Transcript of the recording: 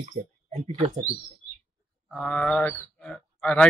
NPPA certificate. Right.